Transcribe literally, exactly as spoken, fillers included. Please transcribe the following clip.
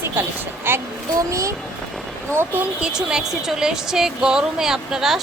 Collection, একদমই নতুন কিছু ম্যাক্সি চলে এসছে। গরমে আপনারা।